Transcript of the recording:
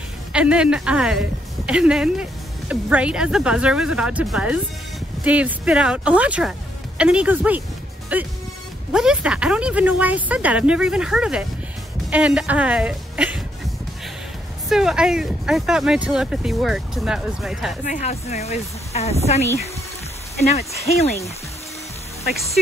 And then right as the buzzer was about to buzz, Dave spit out Elantra. And then he goes, wait, what is that? I don't even know why I said that. I've never even heard of it. And so I thought my telepathy worked, and that was my test. My house, and it was sunny, and now it's hailing, like